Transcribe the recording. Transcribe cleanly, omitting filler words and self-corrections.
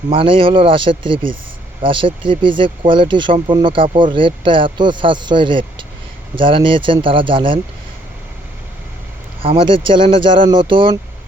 মানেই হলো Rashed three piece. Rashed three পিসের কোয়ালিটি সম্পন্ন কাপড়, রেটটা এত সাশ্রয় রেট, যারা নিয়েছেন তারা জানেন। আমাদের চ্যানেলে যারা নতুন,